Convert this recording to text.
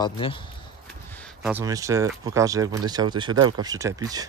Ładnie. Teraz wam jeszcze pokażę, jak będę chciał te siodełka przyczepić.